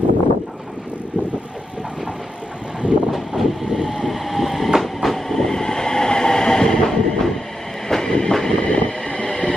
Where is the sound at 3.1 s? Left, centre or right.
Centre.